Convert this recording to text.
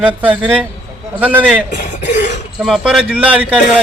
ವಿನಂತಿಸ್ತಾ ಇದ್ದೀನಿ. ಅದಲ್ಲದೆ ನಮ್ಮ ಅಪರ ಜಿಲ್ಲಾಧಿಕಾರಿಗಳ.